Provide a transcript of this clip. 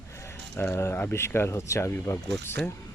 আবিষ্কার হচ্ছে, আবির্ভাব ঘটছে।